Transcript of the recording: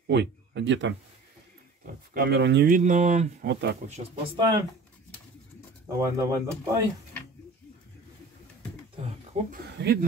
Ой, а где там? Так, в камеру не видно вам. Вот так вот сейчас поставим. Давай, давай, давай. Так, оп, видно.